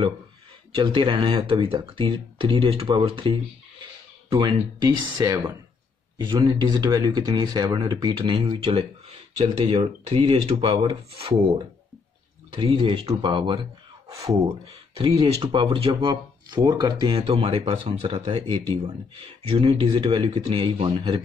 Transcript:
चलो चलते रहना है तभी तक। 3 raise to power 3 27, unit digit value कितनी है 7, रिपीट नहीं हुई। चले चलते जाओ। 3 raise to power 4, 3 raise to power 4, 3 raise to power जब आप 4 करते हैं तो हमारे पास आंसर आता है 81। Unit digit value कितनी आई 1।